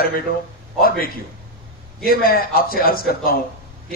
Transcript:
बेटों और बेटियों, ये मैं आपसे अर्ज करता हूं।